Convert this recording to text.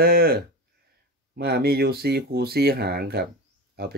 อ มามีอยู่สี่คู่สี่หางครับ เอาไป